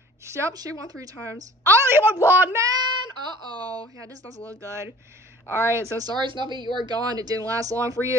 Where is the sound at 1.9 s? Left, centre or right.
Right.